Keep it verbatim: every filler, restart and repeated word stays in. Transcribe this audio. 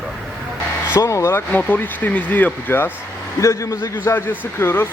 Son olarak motor iç temizliği yapacağız. İlacımızı güzelce sıkıyoruz.